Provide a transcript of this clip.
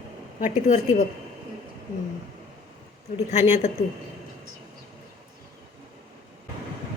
वाटीत वरती बघ. थोडी खाणे आता तू.